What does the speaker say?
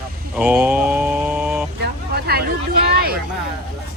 โอ้ เดี๋ยวขอถ่ายรูปด้วย